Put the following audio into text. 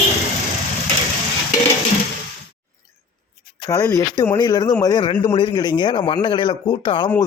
காலையில் 8 மணிலேருந்து மதியம் 2 மணி வரைக்கும் கிடைங்க. நம்ம அண்ணன் கடையில் கூட்டம் அளமோது.